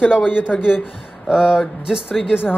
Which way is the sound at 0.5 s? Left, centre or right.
Left.